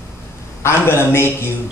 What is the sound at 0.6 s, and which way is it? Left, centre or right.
Speech, left.